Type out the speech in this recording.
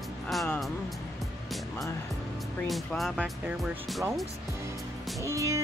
Get my green fly back there where she belongs. And